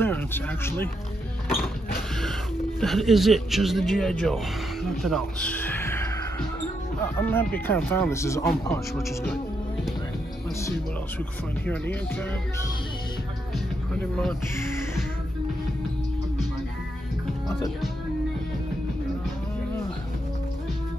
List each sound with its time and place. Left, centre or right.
0.0 s speech: centre
2.8 s a man's voice: centre
11.6 s a man's voice: centre